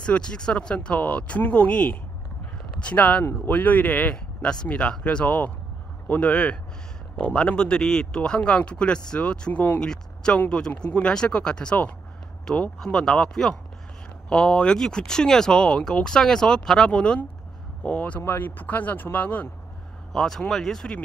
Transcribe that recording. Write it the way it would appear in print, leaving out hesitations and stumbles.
지식산업센터 준공이 지난 월요일에 났습니다. 그래서 오늘 많은 분들이 또 한강 두클래스 준공 일정도 좀 궁금해 하실 것 같아서 또 한번 나왔고요. 여기 9층에서, 그러니까 옥상에서 바라보는 정말 이 북한산 조망은 정말 예술입니다.